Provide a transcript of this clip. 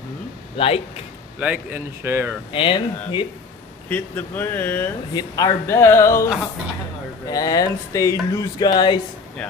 Like Like and share. And hit the button. Hit our bells. And stay loose, guys. Yeah.